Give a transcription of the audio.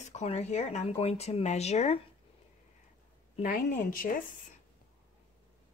This corner here, and I'm going to measure 9 inches.